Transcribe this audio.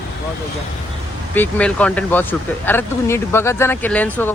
बहुत हो गया. पीक mail content बहुत शूट कर. अरे, तू नीट बघत जा ना की लेन्स.